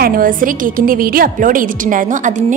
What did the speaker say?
Anniversary കേക്കിന്റെ video upload ചെയ്തിട്ടുണ്ടായിരുന്നു. അതിന്